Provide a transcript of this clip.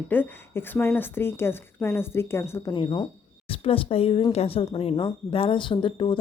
X minus 3 x minus 3 cancel பண்ணிடணும். X plus ஃபைவையும் cancel பண்ணிடணும். Balance வந்து டூ.